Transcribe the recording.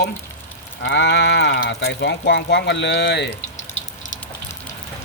ม ใส่สองฟองพร้อมกันเลย